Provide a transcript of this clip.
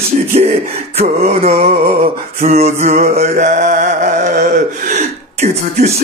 しきこの風図が美し。